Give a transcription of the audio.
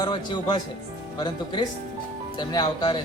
વચ્ચે ઊભા છે, પરંતુ ખ્રિસ્ત તેમને આવકારે.